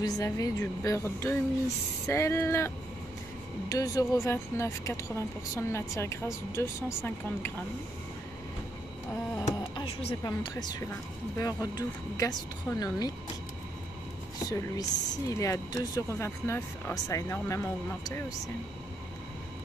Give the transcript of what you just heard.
Vous avez du beurre demi-sel, 2,29 €, 80% de matière grasse, 250 grammes. Ah, je vous ai pas montré celui-là. Beurre doux gastronomique. Celui-ci, il est à 2,29 €. Oh, ça a énormément augmenté aussi.